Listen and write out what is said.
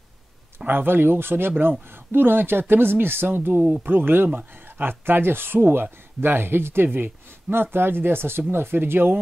Avaliou Sônia Abrão durante a transmissão do programa A Tarde é Sua, da Rede TV, na tarde desta segunda-feira, dia